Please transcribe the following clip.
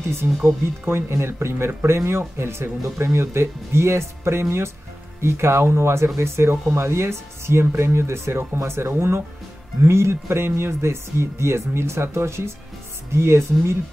25 Bitcoin en el primer premio, el segundo premio de 10 premios y cada uno va a ser de 0,10, 100 premios de 0,01, 1000 premios de 10.000 satoshis, 10.000